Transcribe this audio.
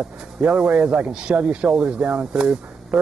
The other way is I can shove your shoulders down and through.